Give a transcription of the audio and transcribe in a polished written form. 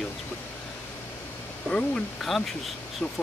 But Irwin Conscious, so far.